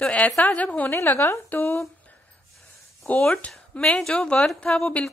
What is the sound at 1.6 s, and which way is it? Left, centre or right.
Speech, left.